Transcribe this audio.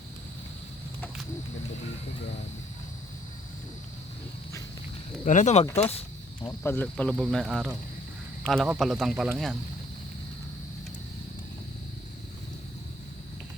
Ganda dito, grabe. Ganito magtos. Oh, palubog na yung araw. Kala ko palutang pa lang yan.